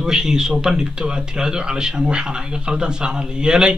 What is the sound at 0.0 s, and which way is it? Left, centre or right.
A man's voice, centre.